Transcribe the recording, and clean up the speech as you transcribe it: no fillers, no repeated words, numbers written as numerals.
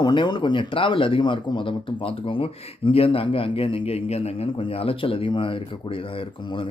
ஒன்றே ஒன்று கொஞ்சம் ட்ராவல் அதிகமாக இருக்கும், அதை மட்டும் பார்த்துக்கோங்க. இங்கேருந்து அங்கே, அங்கேருந்து இங்கே, இங்கேருந்து அங்கேன்னு கொஞ்சம் அலைச்சல் அதிகமாக இருக்கக்கூடியதாக இருக்கும் மூல.